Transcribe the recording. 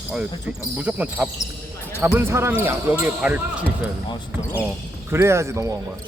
아니, 무조건 잡은 사람이 여기에 발을 붙이고 있어야 돼. 아, 진짜로? 어, 그래야지 넘어간 거야.